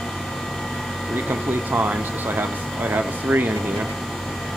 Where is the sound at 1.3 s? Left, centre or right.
Right.